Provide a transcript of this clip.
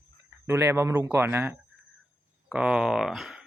ดูแลบำรุงก่อนนะฮะ ก็